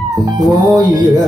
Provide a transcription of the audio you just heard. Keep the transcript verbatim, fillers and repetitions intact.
我依然。